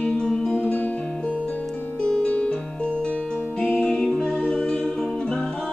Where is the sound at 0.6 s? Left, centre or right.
Left.